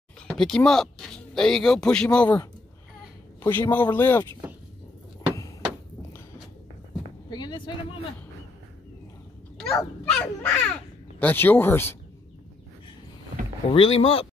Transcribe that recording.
Pick him up. There you go. Push him over. Push him over. Lift. Bring him this way to Mama. No, that's mine. That's yours. Well, reel him up.